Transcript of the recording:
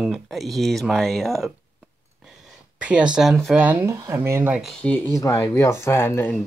He's my PSN friend. I mean, like, he's my real friend in